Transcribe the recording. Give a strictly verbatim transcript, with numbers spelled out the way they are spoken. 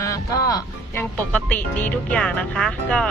ก็ยังปกติดีทุกอย่างนะคะ ก็